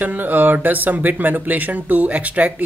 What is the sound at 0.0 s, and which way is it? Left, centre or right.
Speech, right.